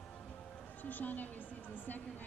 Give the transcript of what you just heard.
Shoshana receives a second.